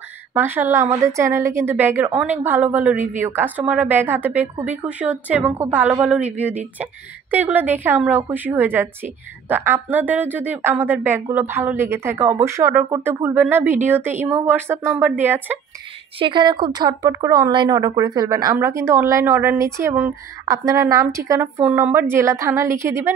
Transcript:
মাশাআল্লাহ, আমাদের চ্যানেলে কিন্তু ব্যাগের অনেক ভালো ভালো রিভিউ, কাস্টমাররা ব্যাগ হাতে পেয়ে খুবই খুশি হচ্ছে এবং খুব ভালো ভালো রিভিউ দিচ্ছে। তো এগুলো দেখে আমরাও খুশি হয়ে যাচ্ছি। তো আপনাদেরও যদি আমাদের ব্যাগগুলো ভালো লেগে থাকে অবশ্যই অর্ডার করতে ভুলবেন না। ভিডিওতে imo WhatsApp number দেওয়া আছে, সেখানে খুব ঝটপট করে অনলাইন অর্ডার করে ফেলবেন। আমরা কিন্তু অনলাইন অর্ডার নিচ্ছি এবং আপনারা নাম, ঠিকানা, ফোন নম্বর, জেলা, থানা লিখে দিবেন।